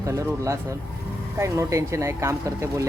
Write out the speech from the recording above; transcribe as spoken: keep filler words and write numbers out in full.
Colour उरला असेल. काय नो टेन्शन आहे, काम करते बोलले.